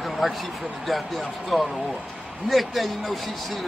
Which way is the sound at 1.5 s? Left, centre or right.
Centre.